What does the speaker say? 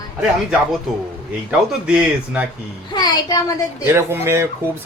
আরে আমি যাবো তো, এইটাও তো দেশ নাকি? হ্যাঁ, এটা আমাদের দেশ। এরকম মেয়ে খুব।